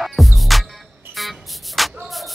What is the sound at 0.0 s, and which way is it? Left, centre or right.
Music, centre.